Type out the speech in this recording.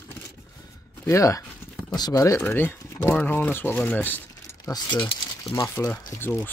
But yeah, that's about it really. Wiring harness, what have I missed? That's the muffler, exhaust.